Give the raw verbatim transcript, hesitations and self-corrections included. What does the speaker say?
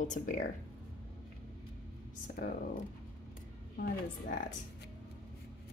To bear. So what is that?